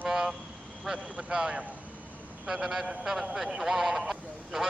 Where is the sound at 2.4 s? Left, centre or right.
Centre.